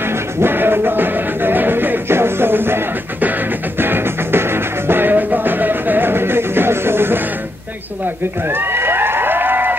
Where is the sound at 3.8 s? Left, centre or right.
Right.